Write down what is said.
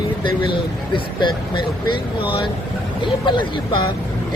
They will respect my opinion. Eh, yung palang iba,